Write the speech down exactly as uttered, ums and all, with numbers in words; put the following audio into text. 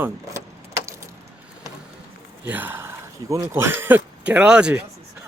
이야, 이거는 거의 garage.